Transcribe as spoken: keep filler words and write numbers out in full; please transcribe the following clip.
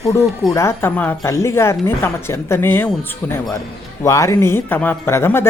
ఎప్పుడూ కూడా తమ తల్లిగారిని తమ చెంతనే ఉంచుకునేవారు. వారిని తమ ప్రథమ.